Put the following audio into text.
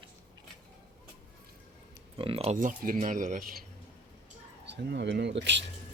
Allah bilir neredeler. Sen ne yapıyorsun orada? Pişt.